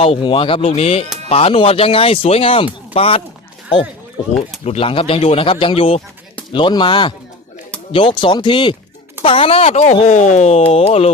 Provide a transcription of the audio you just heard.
าหัวครับลูกนี้ป๋าหนวดยังไงสวยงามปาดโอ้โหหลุดหลังครับยังอยู่นะครับยังอยู่ ล้นมา ยกสองทีป๋านาดโอ้โห